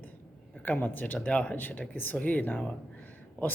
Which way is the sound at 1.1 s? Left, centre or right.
Centre.